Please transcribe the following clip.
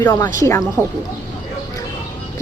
တော်မှာရှိတာမဟုတ်ဘူး။